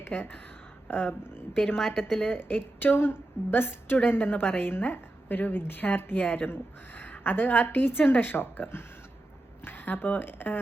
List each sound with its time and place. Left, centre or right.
0.1 s a woman's voice: left
1.8 s a woman's voice: centre
2.3 s a woman's voice: left
6.1 s a woman's voice: left
6.5 s a woman's voice: left